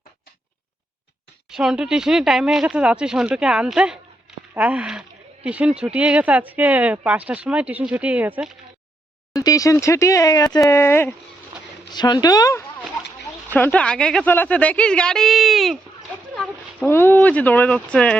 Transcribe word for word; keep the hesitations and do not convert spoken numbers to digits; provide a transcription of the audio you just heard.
সন্টু টিউশনের টাইম হয়ে গেছে, যাচ্ছি সন্টুকে আনতে। টিউশন ছুটি হয়ে গেছে আজকে পাঁচটার সময় টিউশন ছুটি হয়ে গেছে, টিউশন ছুটি হয়ে গেছে। সন্টু সন্টু আগে আগে চলেছে, দেখিস গাড়ি, ও যে দৌড়ে যাচ্ছে।